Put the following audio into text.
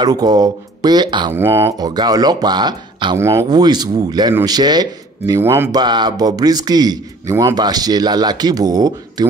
Dárúkọ pé àwọn ọ̀gá ọlọ́pàá, àwọn who is who lẹ́nu iṣẹ́ ni wọ́n ń bá Bobrisky, ni wọ́n bá ṣe lálákìbò tí.